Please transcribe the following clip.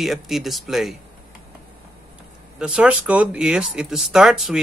TFT display. The source code is, it starts